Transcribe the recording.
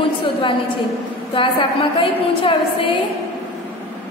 પૂંછ શોધવાની છે. તો આ સાપમાં કઈ પૂંછ આવશે?